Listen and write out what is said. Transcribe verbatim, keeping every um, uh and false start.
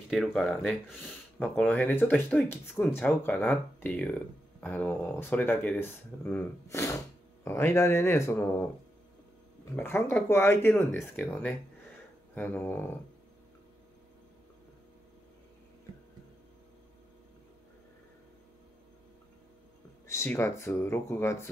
きてるからね。まあ、この辺でちょっと一息つくんちゃうかなっていう、あの、それだけです。うん。間でね、その、まあ、間隔は空いてるんですけどね。あの、しがつ、ろくがつ、